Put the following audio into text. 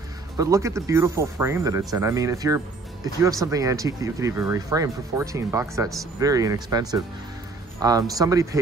But look at the beautiful frame that it's in. I mean, if you have something antique that you could even reframe for 14 bucks, that's very inexpensive. Somebody paid.